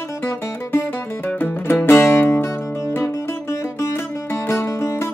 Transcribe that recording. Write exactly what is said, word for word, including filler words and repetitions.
(no speech)